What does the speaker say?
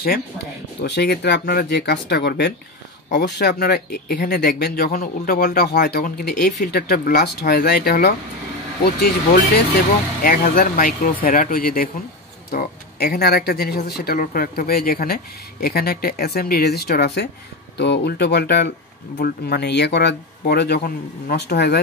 তো সেই ক্ষেত্রে আপনারা যে কাজটা করবেন, অবশ্যই আপনারা এখানে দেখবেন যখন উল্টোপাল্টা হয় তখন কিন্তু এই ফিল্টারটা ব্লাস্ট হয়ে যায়। এটা হলো 25 ভোল্টেজ এবং 1000 মাইক্রোফ্যারাড, ওই যে দেখুন। তো এখানে আর একটা জিনিস আছে, সেটা লক্ষ্য রাখতে হবে, যে এখানে একটা এসএমডি রেজিস্টার আছে। তো উল্টো পাল্টা মানে ইয়ে করার পরে যখন নষ্ট হয়ে যায়।